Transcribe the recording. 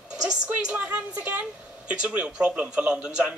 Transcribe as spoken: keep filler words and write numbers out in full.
Just squeeze my hands again. It's a real problem for London's.